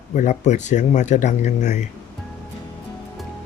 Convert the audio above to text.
เวลาเปิดเสียงมาจะดังยังไง